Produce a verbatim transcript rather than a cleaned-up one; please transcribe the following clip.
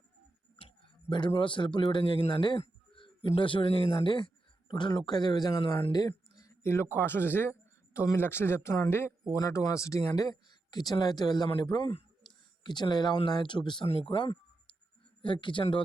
బెడ్రూమ్లో సెల్ఫ్లు ఇవ్వడం జరిగిందండి. విండోస్ ఇవ్వడం జరిగిందండి. టోటల్ లుక్ అయితే ఈ విధంగా ఉందండి. ఇల్లు కాస్ట్ వచ్చేసి తొమ్మిది లక్షలు చెప్తున్నా అండి. Owner to owner sitting అండి. కిచెన్లో అయితే వెళ్దామండి ఇప్పుడు. కిచెన్లో ఎలా ఉందని చూపిస్తాను మీకు కూడా. Kitchen door.